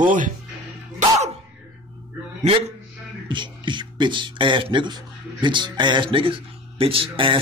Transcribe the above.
Boy. Nigga. Bitch ass niggas. Bitch ass niggas. Bitch ass.